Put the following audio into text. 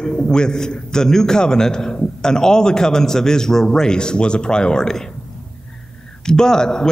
With the new covenant and all the covenants of Israel, race was a priority. But